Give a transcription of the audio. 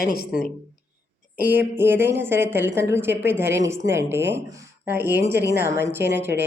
ఇస్తుంది. ఏదైనా సరే తల్లిదండ్రులకు చెప్పే ధైర్యాన్ని ఇస్తుంది అంటే ఏం జరిగినా మంచైనా చెడైనా.